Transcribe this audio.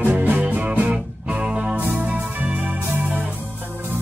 (no speech)